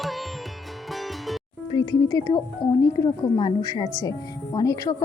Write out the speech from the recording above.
পৃথিবীতে তো অনেক রকম মানুষ আছে, অনেক রকম।